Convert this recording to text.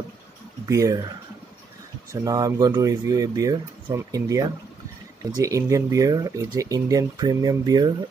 Beer. So now I'm going to review a beer from India. It's an Indian beer. It's an Indian premium beer.